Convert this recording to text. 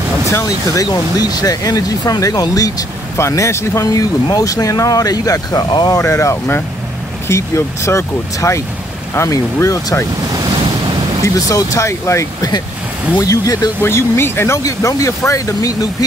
I'm telling you, because they going to leech that energy from you. They going to leech financially from you, emotionally and all that. You got to cut all that out, man. Keep your circle tight. I mean, real tight. Keep it so tight, like when you get to, when you meet, and don't be afraid to meet new people.